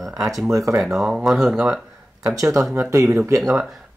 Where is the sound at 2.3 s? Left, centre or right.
Right.